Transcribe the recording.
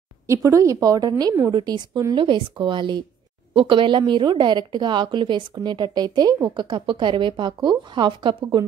ఇప్పుడు ఈ పౌడర్ని 3 టీ స్పూన్లు వేసుకోవాలి. ఒకవేళ మీరు డైరెక్ట్గా ఆకులు వేసుకునేటట్టయితే 1 కప్పు కరివేపాకు, హాఫ్ కప్పు.